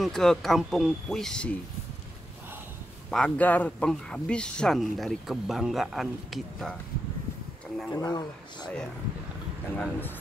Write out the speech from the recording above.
Ke kampung puisi, pagar penghabisan dari kebanggaan kita. Kenanglah saya dengan.